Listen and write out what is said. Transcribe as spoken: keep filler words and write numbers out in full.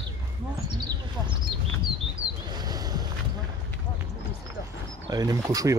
Allez, Cochot, il va.